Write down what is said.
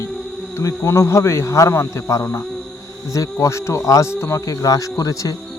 তুমি কোনোভাবেই হার মানতে পারো না। যে কষ্ট আজ তোমাকে গ্রাস করেছে,